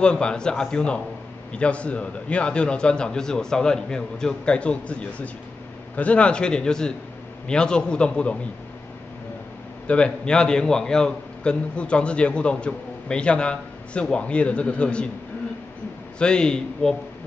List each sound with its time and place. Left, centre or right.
0.0 s a man's voice: centre
9.8 s a man's voice: centre
16.2 s a man's voice: centre